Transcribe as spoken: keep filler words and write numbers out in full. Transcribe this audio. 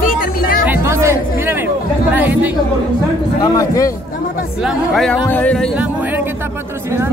Entonces, míreme, la gente. ¿Está más qué? La, Vaya, voy a ir ahí. La mujer que está patrocinando.